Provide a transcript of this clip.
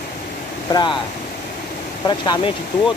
Para praticamente todo.